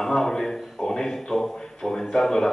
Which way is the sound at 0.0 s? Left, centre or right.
Centre.